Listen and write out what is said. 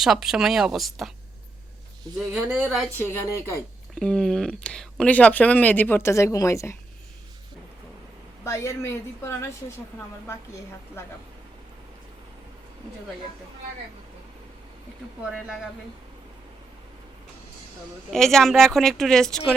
সবসময় অবস্থা। যেখানে রাত সেখানে কাই। উনি সবসময় মেহেদি পড়তে যায়, ঘুমাই যায়। ভাইয়ের মেহেদি পরানো শেষ, এখন আমার বাকি এই হাত লাগাবো। যে ভাইয়ারটা একটু পরে লাগাবে। এই যে আমরা এখন একটু রেস্ট করে।